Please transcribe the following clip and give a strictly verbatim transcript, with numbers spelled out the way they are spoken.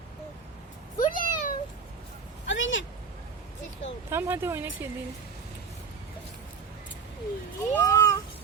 Buradayım. O benim. Siz olun. Tamam hadi oyna kediyle.